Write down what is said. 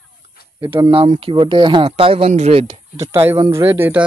এটার নাম কি বটে, হ্যাঁ তাইওয়ান রেড। এটা তাইওয়ান রেড, এটা।